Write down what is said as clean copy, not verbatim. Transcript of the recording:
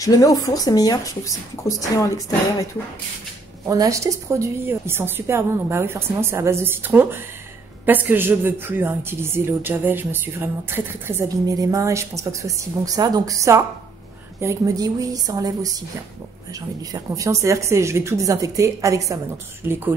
Je le mets au four, c'est meilleur. Je trouve que c'est plus croustillant à l'extérieur et tout. On a acheté ce produit, il sent super bon. Donc bah oui, forcément, c'est à base de citron. Parce que je veux plus utiliser l'eau de Javel. Je me suis vraiment très très très abîmé les mains et je pense pas que ce soit si bon que ça. Donc ça, Eric me dit oui, ça enlève aussi bien. Bon, bah, j'ai envie de lui faire confiance. C'est-à-dire que je vais tout désinfecter avec ça maintenant. Les colis.